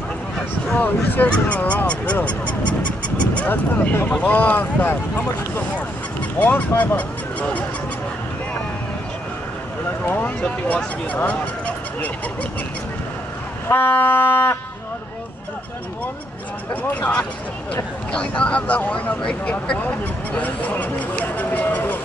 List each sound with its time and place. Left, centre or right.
0.7 s speech: left
3.3 s speech: centre
6.4 s speech: left
10.0 s speech: left
13.7 s speech: left
16.9 s speech: centre
18.2 s speech: centre
20.3 s a sound: centre